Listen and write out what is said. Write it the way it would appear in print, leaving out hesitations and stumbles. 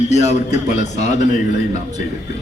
இந்தியாவிற்கு பல சாதனைகளை நாம் செய்திருக்கிறோம்.